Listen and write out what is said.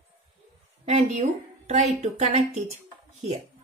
And you try to connect it here.